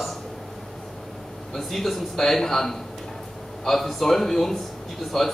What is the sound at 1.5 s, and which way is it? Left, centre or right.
A man's voice, centre.